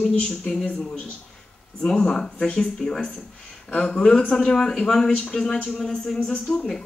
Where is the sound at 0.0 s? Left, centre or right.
Centre.